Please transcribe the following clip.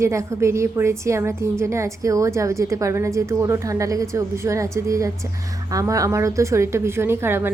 যে দেখো বেরিয়ে পড়েছি আমরা তিনজনে। আজকে ও যেতে পারবে না, যেহেতু ওরও ঠান্ডা লেগেছে, ও ভীষণ হাঁচি দিয়ে যাচ্ছে। আমারও তো শরীরটা ভীষণই খারাপ, মানে।